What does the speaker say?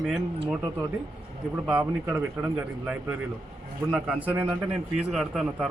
Main motto తోటి ఇప్పుడు బాబుని ఇక్కడ పెట్టడం జరిగింది లైబ్రరీలో. ఇప్పుడు నా కన్సర్న్ ఏంటంటే నేను ఫీజు కడతాను.